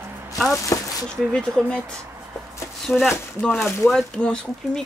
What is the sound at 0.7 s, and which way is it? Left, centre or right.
Speech, left.